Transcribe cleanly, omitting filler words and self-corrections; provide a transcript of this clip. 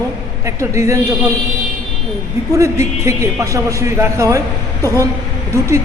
একটা ডিজাইন যখন বিপরীত দিক থেকে পাশাপাশি রাখা হয় তখন দুটি।